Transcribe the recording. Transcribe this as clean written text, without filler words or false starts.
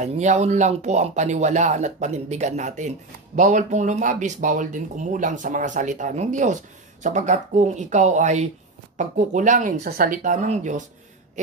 Yaon lang po ang paniwalaan at panindigan natin. Bawal pong lumabis, bawal din kumulang sa mga salita ng Diyos. Sapagkat kung ikaw ay pagkukulangin sa salita ng Diyos,